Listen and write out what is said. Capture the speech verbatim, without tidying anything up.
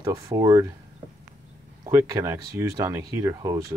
The Ford quick connects used on the heater hoses.